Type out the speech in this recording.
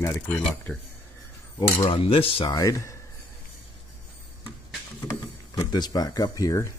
Magnetic reluctor. Over on this side, put this back up here.